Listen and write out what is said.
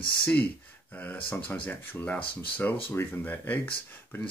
See sometimes the actual louse themselves or even their eggs, but in